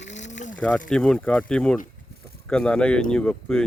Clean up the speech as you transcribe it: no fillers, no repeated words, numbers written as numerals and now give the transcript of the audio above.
കാട്ടിമൂൺ കാട്ടിമൂൺ ഒക്കെ നന കഴിഞ്ഞ് വെപ്പ്.